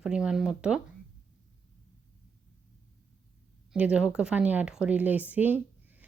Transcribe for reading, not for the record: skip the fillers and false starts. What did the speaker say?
পরিমাণ মতো। যে দেখো, পানি আড করে লাইছি।